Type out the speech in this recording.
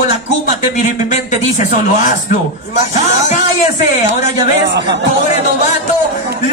La Kuma te miro y mi mente dice, solo hazlo. ¡Ah, cállese! Ahora ya ves, pobre novato.